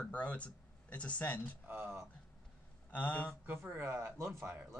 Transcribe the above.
Bro. It's a send. Go for Lonefire.